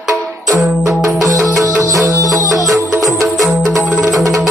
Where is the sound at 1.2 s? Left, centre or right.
Right.